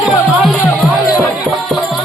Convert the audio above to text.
வாழ்க வாழ்க.